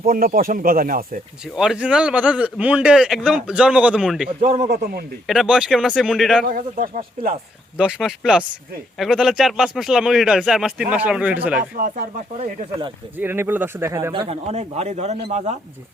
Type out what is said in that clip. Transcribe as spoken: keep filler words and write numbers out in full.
পণ্য পশম গজানো আছে। জি, অরিজিনাল অর্থাৎ মুন্ডে একদম জন্মগত মুন্ডি। জন্মগত মুন্ডি। এটা বয়স কেমন আছে মুন্ডিটার? বয়স আছে দশ মাস প্লাস। দশ মাস প্লাস। জি। এগুলো তাহলে চার পাঁচ মাস লাভ হিট হয়, চার মাস তিন মাস লাভ হিট চলে আসবে। পাঁচ মাস, চার মাস পরে হেঁটে চলে আসবে। জি, এটা নিয়ে দর্শক দেখা যায় আমরা। দেখেন অনেক ভারী ধরনের মাজা।